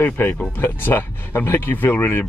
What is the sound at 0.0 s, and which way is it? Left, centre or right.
Speech, left.